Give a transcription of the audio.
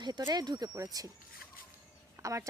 ভেতরে ঢুকে পড়েছি। আমার।